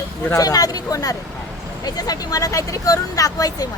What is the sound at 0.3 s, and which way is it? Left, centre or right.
Speech, left.